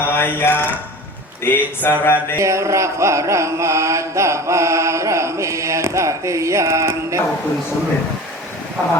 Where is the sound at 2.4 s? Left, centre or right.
Right.